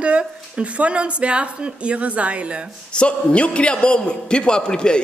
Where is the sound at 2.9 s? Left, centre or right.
Left.